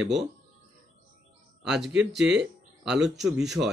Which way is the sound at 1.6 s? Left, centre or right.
Centre.